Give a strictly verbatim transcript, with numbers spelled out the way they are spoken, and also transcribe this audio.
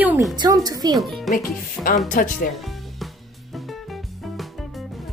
Feel me. Tell him to feel me. Mickey, um, touch there.